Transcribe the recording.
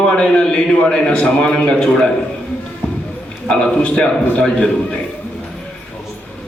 వాడైనా లేనివాడైనా సమానంగా చూడాలి. అలా చూస్తే అద్భుతాలు జరుగుతాయి.